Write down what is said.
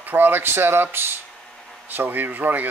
Product setups. So he was running a